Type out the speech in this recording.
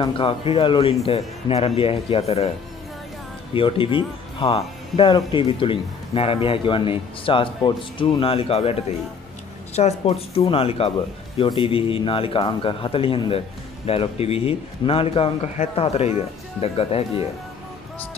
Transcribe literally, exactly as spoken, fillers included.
ලංකා ක්‍රීඩා ලෝලීන්ට නැරඹිය හැකි අතර යෝ ටීවී හා dialogue T V තුලින් නැරඹිය හැකි වන්නේ ස්ටාර් ස්පෝර්ට්ස් දෙක නාලිකාව යටතේයි. ස්ටාර් ස්පෝර්ට්ස් දෙක නාලිකාව යෝ ටීවී හි නාලිකා අංක හතළිහෙන්ද dialogue T V හි නාලිකා අංක හැත්තෑ හතරේද දැකගත හැකිය.